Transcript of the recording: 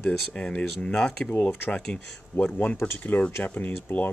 This and is not capable of tracking what one particular Japanese blogger.